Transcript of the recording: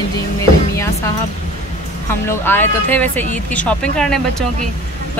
जी मेरे मियाँ साहब, हम लोग आए तो थे वैसे ईद की शॉपिंग करने बच्चों की।